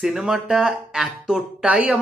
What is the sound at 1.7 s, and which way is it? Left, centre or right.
Speech, right.